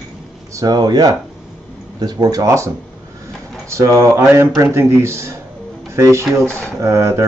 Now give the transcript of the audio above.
So yeah, this works awesome. So I am printing these face shields. They're